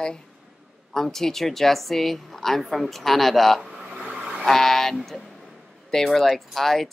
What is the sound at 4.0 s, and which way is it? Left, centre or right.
Vehicle, centre.